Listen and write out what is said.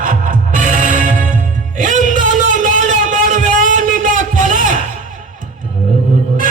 ಇಂದಲ್ಲ ನಾಳೆ ಮಾಡುವೆ ನಿನ್ನ ಕೊಲೆ.